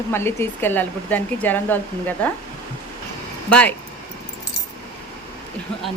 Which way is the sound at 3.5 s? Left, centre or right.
Centre.